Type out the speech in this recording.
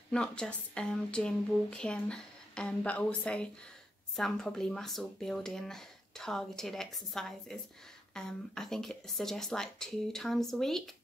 Not just doing walking, but also some probably muscle building targeted exercises. I think it suggests like 2 times a week.